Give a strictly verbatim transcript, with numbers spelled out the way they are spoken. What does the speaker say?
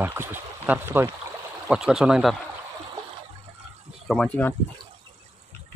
Bagus, bos. Ntar foto pojokan sono ntar. Ke mancingan.